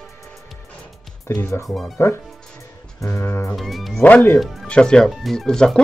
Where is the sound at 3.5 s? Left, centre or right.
Centre.